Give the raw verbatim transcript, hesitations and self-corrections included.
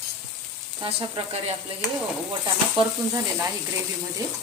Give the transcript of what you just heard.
अशा प्रकारे आपलं हे वाटाणा परतून झालेला आहे ग्रेव्हीमध्ये.